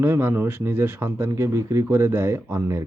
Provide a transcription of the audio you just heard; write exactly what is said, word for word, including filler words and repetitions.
মানুষ নিজের সন্তানকে বিক্রি করে দেয় অন্যের।